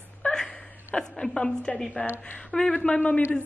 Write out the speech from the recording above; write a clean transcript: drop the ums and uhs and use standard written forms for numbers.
That's my mum's teddy bear. I'm here with my mummy. This is